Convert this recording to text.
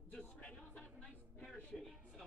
And he also has a nice pair of shades.